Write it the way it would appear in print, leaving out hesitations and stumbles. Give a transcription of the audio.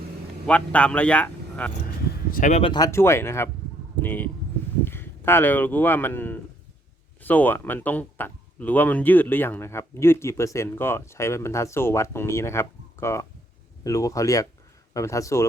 วัดตามระยะ ใช้ไม้บรรทัดช่วยนะครับ นี่ ถ้าเรารู้ว่ามัน โซ่มันต้องตัดหรือว่ามันยืดหรือยังนะครับ ยืดกี่เปอร์เซ็นต์ก็ใช้ไม้บรรทัดโซ่วัดตรงนี้นะครับ ก็ ไม่รู้ว่าเขาเรียกไม้บรรทัดโซ่หรือ